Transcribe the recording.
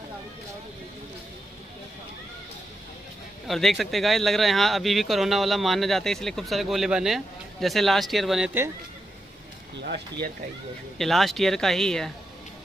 और देख सकते हैं गाइस, लग रहा है यहाँ अभी भी कोरोना वाला माना जाता है, इसलिए खूब सारे गोले बने हैं जैसे लास्ट ईयर बने थे। लास्ट ईयर का ही है। ये लास्ट ईयर का ही है।